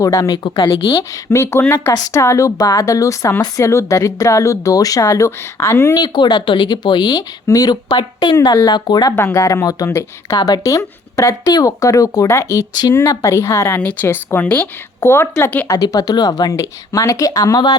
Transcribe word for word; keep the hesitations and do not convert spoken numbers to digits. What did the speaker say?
కూడా మీకు కలిగి మీకున్న కష్టాలు, బాధలు, సమస్యలు, దరిద్రాలు, దోషాలు అన్నీ కూడా తొలగిపోయి మీరు పట్టిందల్లా కూడా బంగారం అవుతుంది. కాబట్టి ప్రతి ఒక్కరూ కూడా ఈ చిన్న పరిహారాన్ని చేసుకోండి, కోట్లకి అధిపతులు అవ్వండి. మనకి అమ్మవారి.